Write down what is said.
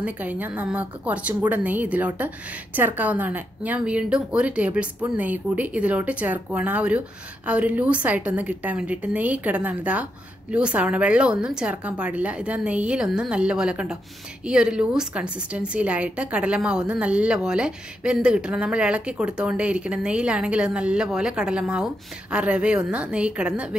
കഴിഞ്ഞാൽ നമുക്ക് കുറച്ചും കൂടെ നെയ്യ് ഇതിലോട്ട് ചേർക്കാവുന്നതാണ്. ഞാൻ വീണ്ടും 1 ടേബിൾ സ്പൂൺ നെയ്യ് കൂടി ഇതിലോട്ട് ചേർക്കുവാണ്. ആ ഒരു ലൂസായിട്ടൊന്ന് കിട്ടാൻ വേണ്ടിയിട്ട്. നെയ്യ് കിടന്നാണ് ഇതാ ലൂസാവണം, വെള്ളമൊന്നും ചേർക്കാൻ പാടില്ല. ഇതാ നെയ്യിലൊന്ന് നല്ലപോലെ കണ്ടോ, ഈ ഒരു ലൂസ് കൺസിസ്റ്റൻസിയിലായിട്ട് കടലമാവൊന്ന് നല്ലപോലെ വെന്ത് കിട്ടണം. നമ്മൾ ഇളക്കി കൊടുത്തുകൊണ്ടേ ഇരിക്കണം. നെയ്യിലാണെങ്കിൽ അത് നല്ലപോലെ കടലമാവും ആ റവയൊന്ന് നെയ്യ് കിടന്ന്.